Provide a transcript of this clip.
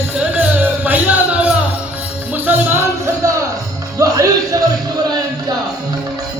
पहिला मावळा मुसलमान सरदार जो आयुष्यभर शिवरायांच्या.